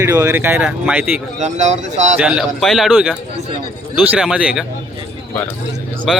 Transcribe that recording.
वगैरे काय माहिती आहे का? जनल्यावरती सहा. पहिला आडू आहे का दुसऱ्यामध्ये आहे का? बरं, बघा.